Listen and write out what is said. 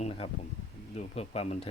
นะครับผมดูเพื่อความบันเทิง